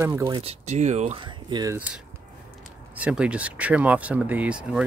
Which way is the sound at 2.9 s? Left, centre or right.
Centre.